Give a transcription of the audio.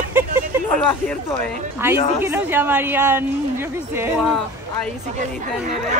No lo acierto, ¿eh? Ahí sí que nos llamarían, yo qué sé. Buah, ahí sí que dicen Nerea.